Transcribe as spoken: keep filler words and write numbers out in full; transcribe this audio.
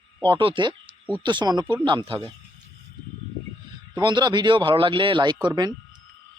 অটোতে উত্তর সুবর্ণপুর নামতে হবে। তো বন্ধুরা, ভিডিও ভালো লাগলে লাইক করবেন।